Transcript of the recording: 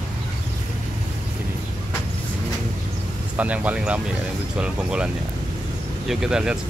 Ini stand yang paling ramai ya untuk jualan bongkolannya. Yuk kita lihat.